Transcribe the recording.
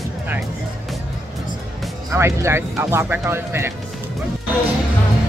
All right. All right, you guys, I'll log back on in a minute.